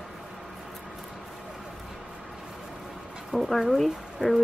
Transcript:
Oh, are we? Are we?